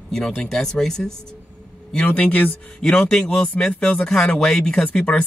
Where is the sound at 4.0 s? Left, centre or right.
Centre.